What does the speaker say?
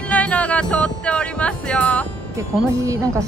ライナーが通っておりますよ。でこの日なんか。